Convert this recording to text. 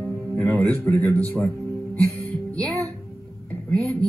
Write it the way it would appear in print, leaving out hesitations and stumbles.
You know, it is pretty good this way. Yeah. Red meat.